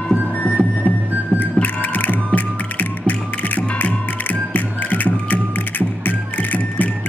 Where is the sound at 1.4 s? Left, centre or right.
Left.